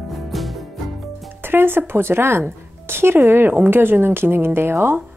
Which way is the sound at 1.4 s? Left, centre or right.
Right.